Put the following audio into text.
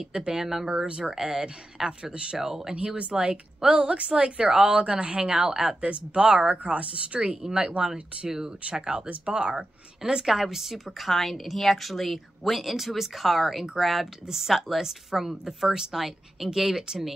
The band members or Ed after the show, and he was like, well, it looks like they're all gonna hang out at this bar across the street. You might want to check out this bar. And this guy was super kind, and he actually went into his car and grabbed the set list from the first night and gave it to me.